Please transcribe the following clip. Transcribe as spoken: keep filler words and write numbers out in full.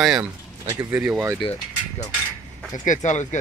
I am. I can video while I do it. Go. That's good. Tell her it's good.